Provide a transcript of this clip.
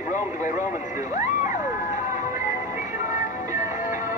Rome the way Romans do.